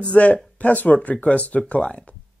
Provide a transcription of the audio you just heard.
A password request to client.